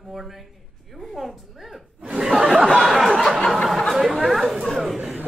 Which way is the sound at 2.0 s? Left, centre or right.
Centre.